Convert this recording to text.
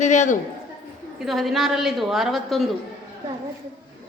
ಇದೆ ಅದು. ಇದು 16ರಲ್ಲಿದು 61.